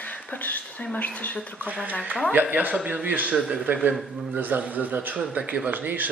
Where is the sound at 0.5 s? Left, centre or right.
Left.